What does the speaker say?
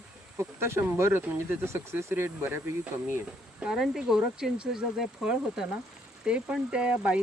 फक्त 100च, म्हणजे त्याचा सक्सेस रेट बऱ्यापैकी कमी आहे. कारण ते गोरखचिंचेचं जे फळ होतं ना, ते पण त्या बाई.